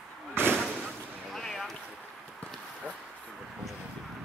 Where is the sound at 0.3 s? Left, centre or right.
Right.